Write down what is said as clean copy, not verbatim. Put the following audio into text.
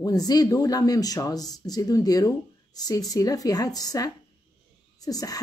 ونزيدو la même chose، نزيدو نديرو سلسلة فيها 9.